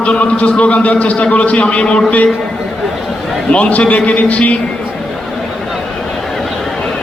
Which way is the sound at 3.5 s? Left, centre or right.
Left.